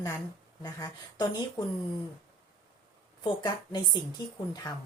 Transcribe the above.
นั้นนะคะ ตอนนี้คุณ โฟกัสในสิ่งที่คุณทำ